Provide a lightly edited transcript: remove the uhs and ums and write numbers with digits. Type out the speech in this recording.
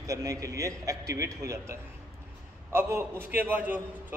करने के लिए एक्टिवेट हो जाता है। अब उसके बाद जो